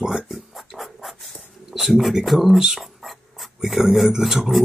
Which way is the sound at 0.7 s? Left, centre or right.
Centre.